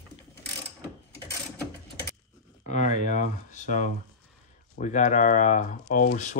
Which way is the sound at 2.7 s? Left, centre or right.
Left.